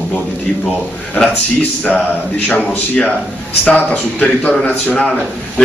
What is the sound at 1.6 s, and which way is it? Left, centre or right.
Speech, left.